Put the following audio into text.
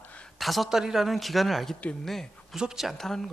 5달이라는 기간을 알기 때문에 무섭지 않다는 거예요.